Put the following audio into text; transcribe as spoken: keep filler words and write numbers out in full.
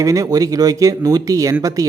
ഒരു കിലോയ്ക്ക് നൂറ്റി എൺപത്തി.